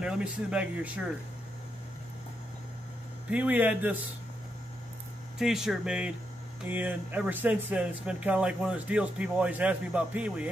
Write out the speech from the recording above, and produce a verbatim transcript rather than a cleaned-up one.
There, let me see the back of your shirt. Pee Wee had this t-shirt made, and ever since then, it's been kind of like one of those deals people always ask me about Pee Wee.